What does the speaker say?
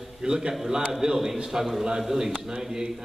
You look at reliability, he's talking about reliability, it's 98,